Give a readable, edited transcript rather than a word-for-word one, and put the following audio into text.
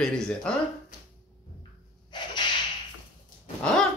Is it, huh? Huh?